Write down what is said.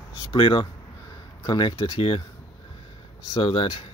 Splitter connected here so that